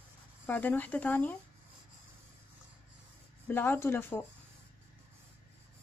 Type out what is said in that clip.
بعدين وحدة تانية بالعرض ولفوق.